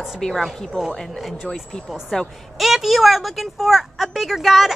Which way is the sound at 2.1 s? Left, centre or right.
Centre.